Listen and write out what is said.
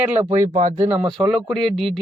நேரில் போய் பார்த்து நம்ம சொல்லக்கூடிய.